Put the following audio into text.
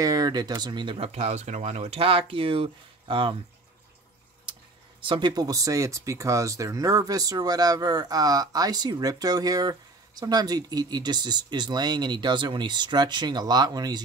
It doesn't mean the reptile is going to want to attack you. Some people will say it's because they're nervous or whatever. I see Ripto here. Sometimes he just is laying, and he does it when he's stretching a lot, when he's